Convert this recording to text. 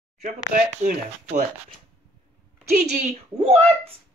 Triple threat Uno flip. GG, what?